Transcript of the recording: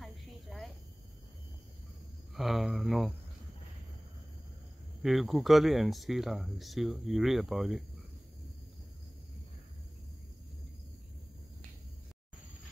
Countries, right? No. You Google it and see lah. You see, you read about it.